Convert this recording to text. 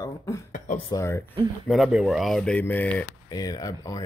I'm sorry. Man, I've been working all day, man, and I'm on.